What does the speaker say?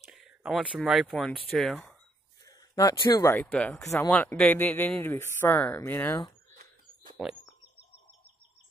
I want some ripe ones too. Not too ripe though, because I want they need to be firm, you know? Like.